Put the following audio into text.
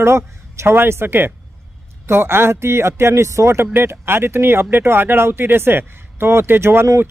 છવાઈ શકે. તો આ હતી અત્યારની શોર્ટ અપડેટ. આ રીતની અપડેટો આગળ આવતી રહેશે, તો તે જોવાનું.